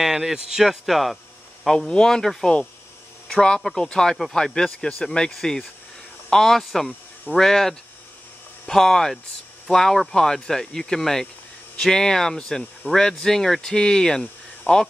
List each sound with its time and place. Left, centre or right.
0.0 s a man's voice: centre
1.8 s a man's voice: centre